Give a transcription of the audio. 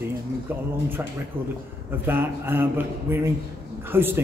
And we've got a long track record of that, but we're hosting.